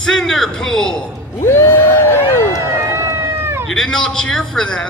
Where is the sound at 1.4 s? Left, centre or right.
Left.